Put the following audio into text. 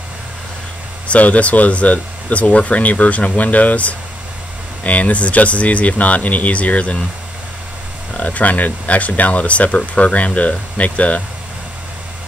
So this will work for any version of Windows, and this is just as easy, if not any easier, than trying to actually download a separate program to make the